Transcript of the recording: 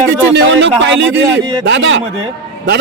निवडणूक पाहिली गेली दादा. दादा.